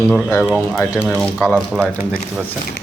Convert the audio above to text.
সুন্দর এবং আইটেম এবং কালারফুল আইটেম দেখতে পাচ্ছেন।